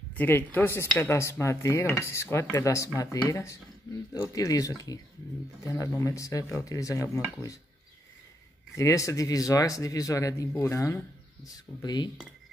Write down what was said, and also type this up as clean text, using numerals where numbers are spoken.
Tirei todos esses pedaços de madeira, esses 4 pedaços de madeira. Eu utilizo aqui. Em determinado momento serve para utilizar em alguma coisa. Tirei essa divisória é de imburana. Descobri.